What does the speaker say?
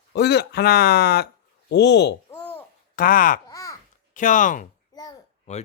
이거 하나, 오, 오, 각, 형. 렁.